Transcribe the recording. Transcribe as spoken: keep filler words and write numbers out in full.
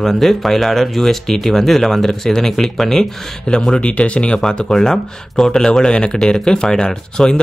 வந்து five dollar USDT வந்து இதில் வந்திருக்கு. ஸோ இதனை கிளிக் பண்ணி இதில் முழு டீட்டெயில்ஸும் நீங்கள் பார்த்துக்கொள்ளலாம். டோட்டல் எவ்வளோ எனக்கிட்ட இருக்குது, five dollars. So இந்த